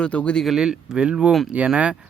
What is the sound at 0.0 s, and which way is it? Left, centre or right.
Speech, left.